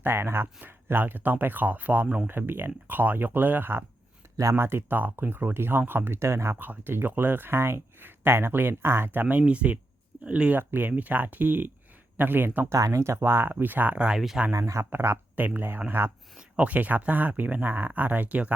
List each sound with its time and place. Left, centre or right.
0.0 s speech: right
6.6 s speech: right
9.5 s speech: centre
10.6 s speech: right
12.6 s speech: right
14.6 s speech: right; by 18.5 s centre